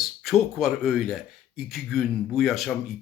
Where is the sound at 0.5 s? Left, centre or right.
Centre.